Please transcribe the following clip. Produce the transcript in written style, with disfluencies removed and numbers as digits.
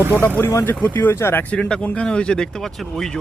কতটা পরিমাণ যে ক্ষতি হয়েছে। আর অ্যাক্সিডেন্টটা কোনখানে হয়েছে দেখতে পাচ্ছেন, ওই।